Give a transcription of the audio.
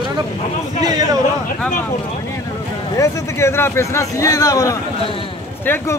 CA வரும். தேசத்துக்கு எதிராக பேசினா சிஏ தான் வரும். ஸ்டேட்.